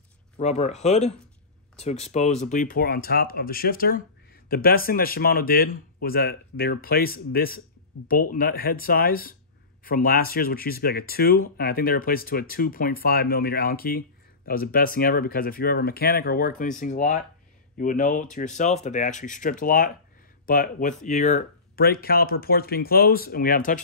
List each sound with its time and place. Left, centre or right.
0.4 s speech: left